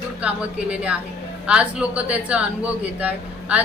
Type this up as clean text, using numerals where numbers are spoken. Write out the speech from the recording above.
कामं केलेले आहे. आज लोक त्याचा अनुभव घेत आहे. आज.